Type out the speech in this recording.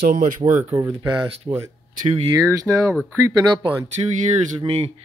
So much work over the past, what, 2 years now? We're creeping up on 2 years of me